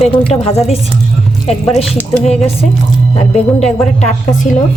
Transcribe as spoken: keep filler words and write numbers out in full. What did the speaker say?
বেগুনটা ভাজা দিচ্ছি, একবারে সিদ্ধ হয়ে গেছে। আর বেগুনটা একবারে টাটকা ছিল।